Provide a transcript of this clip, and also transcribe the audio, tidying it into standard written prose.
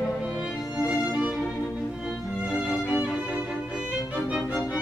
(no speech)